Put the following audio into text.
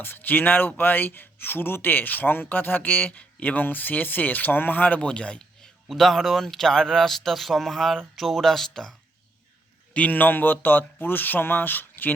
চেনার উপায়, শুরুতে সংখ্যা থাকে এবং শেষে সমাহার বোঝায়। উদাহরণ, চার রাস্তা সমাহার চৌরাস্তা। 3 নম্বর তৎপুরুষ সমাস।